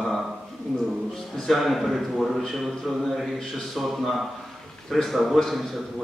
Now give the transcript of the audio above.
Ну, спеціальний перетворювач електроенергії 600 на 380.